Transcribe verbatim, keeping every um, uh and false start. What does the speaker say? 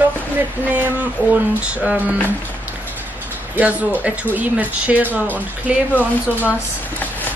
Mitnehmen und ähm, ja, so Etui mit Schere und Klebe und sowas.